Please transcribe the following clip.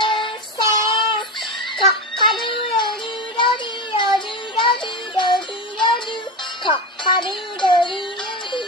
Cock-a-doodle-doo-doo-doo-doo-doo-doo-doo. Cock-a-doodle-doo-doo.